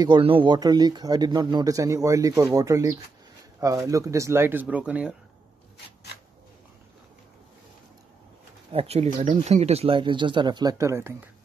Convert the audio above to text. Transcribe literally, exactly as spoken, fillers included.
Or no water leak. I did not notice any oil leak or water leak. Uh, look, this light is broken here. Actually, I don't think it is light, it's just a reflector, I think.